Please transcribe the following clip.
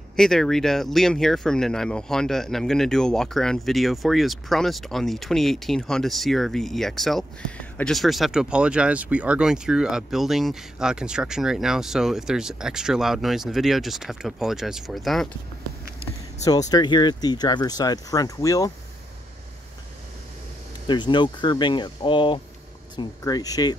Hey there Rita, Liam here from Nanaimo Honda, and I'm going to do a walk around video for you as promised on the 2018 Honda CR-V EXL. I just first have to apologize. We are going through a building construction right now, so if there's extra loud noise in the video, just have to apologize for that. So I'll start here at the driver's side front wheel. There's no curbing at all. It's in great shape.